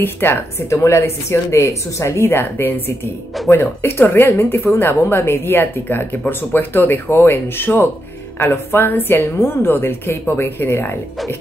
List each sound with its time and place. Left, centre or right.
0.0 s speech: left
0.7 s speech: left